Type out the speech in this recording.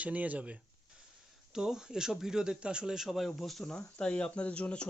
নিয়ে যাবে। তো এসব ভিডিও দেখতে আসলে সবাই অভ্যস্ত না, তাই আপনাদের জন্য।